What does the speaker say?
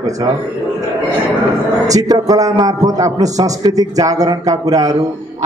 छ। चित्रकला मार्फत आफ्नो सांस्कृतिक जागरणका कुराहरू।